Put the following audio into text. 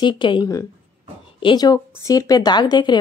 सीख गई हूँ। ये जो सिर पे दाग देख रहे।